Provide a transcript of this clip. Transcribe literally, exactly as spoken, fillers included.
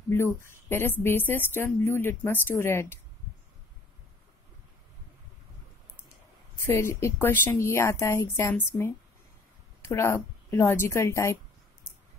Blue, whereas bases turn blue litmus to red. फिर एक question ये आता है एग्जाम्स में, थोड़ा लॉजिकल टाइप।